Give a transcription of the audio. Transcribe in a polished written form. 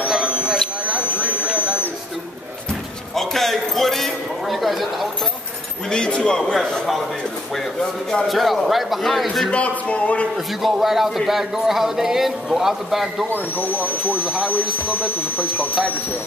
Like I drink, man, I get stupid. Okay, Woody. Were you guys at the hotel? We need to, we're at the Holiday Inn as well. Check out right behind you. If you go right out the back door of Holiday Inn, go out the back door and go up towards the highway just a little bit, there's a place called Tiger Tail.